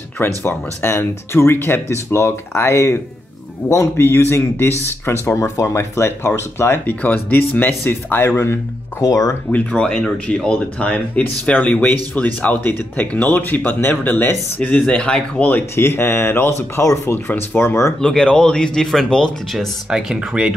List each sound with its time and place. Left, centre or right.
0.4 s speech: left
9.0 s speech: left
9.5 s speech: centre
15.4 s speech: left
18.0 s speech: centre
19.9 s speech: centre